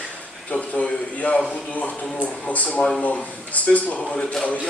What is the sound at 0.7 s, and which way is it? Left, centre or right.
Speech, left.